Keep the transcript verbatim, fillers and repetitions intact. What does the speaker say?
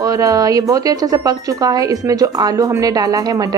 और ये बहुत ही अच्छे से पक चुका है। इसमें जो आलू हमने डाला है, मटर।